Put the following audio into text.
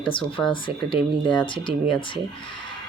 একটা সোফা আছে, একটা টেবিল দেওয়া আছে, টিভি আছে।